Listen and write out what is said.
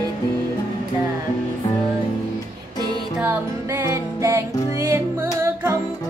Tiếng đàn rơi thì thầm bên đèn khuya mưa không.